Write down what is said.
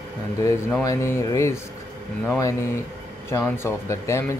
And there is no any risk, no any chance of the damage.